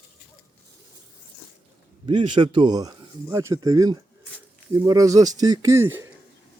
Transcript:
Більше того, бачите, він і морозостійкий.